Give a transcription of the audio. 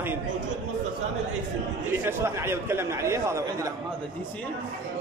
موجود مصدر ثاني ال AC. اللي إحنا شرحنا عليه وتكلمنا عليه، هذا عندنا. هذا DC.